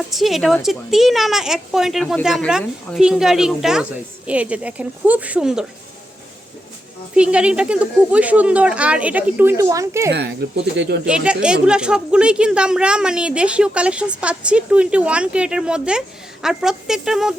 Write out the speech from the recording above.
এটা হচ্ছে 3 আনা 1 পয়েন্টের মধ্যে আমরা ফিঙ্গারিংটা, এই যে দেখেন খুব সুন্দর ফিঙ্গারিংটা কিন্তু খুবই সুন্দর। আর এটা কি 21K? হ্যাঁ, এগুলো প্রতিটাই 21। এটা এগুলা সবগুলোই কিন্তু আমরা মানে দেশীয় কালেকশনস পাচ্ছি 21 ক্যারেটের মধ্যে। আর প্রত্যেকটার মধ্যে।